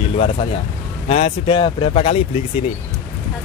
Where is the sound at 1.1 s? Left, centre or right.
Left.